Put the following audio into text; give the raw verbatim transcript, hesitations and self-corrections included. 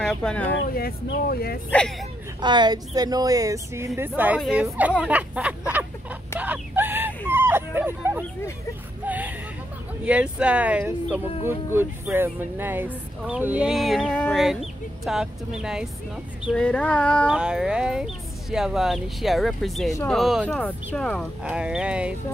Up on her. No, yes, no, yes. Alright, she said no, yes. She indecisive. No, yes, no, yes. Yes, I. Some good, good friend, my nice, Oh, clean yeah. friend. Talk to me nice, no? Straight up. Alright. She have on, she a represent. Don't. Sure, sure, sure. Alright.